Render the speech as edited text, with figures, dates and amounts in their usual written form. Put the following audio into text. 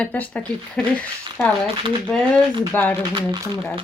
Też taki kryształek bezbarwny tym razem.